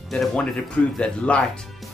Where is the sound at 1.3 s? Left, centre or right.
Left.